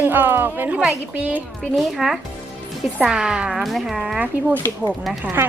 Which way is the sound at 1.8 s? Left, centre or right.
Centre.